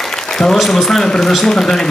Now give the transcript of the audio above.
Того, чтобы с нами произошло когда-нибудь.